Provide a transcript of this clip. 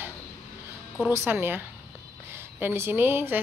Kurusan ya. Dan di sini saya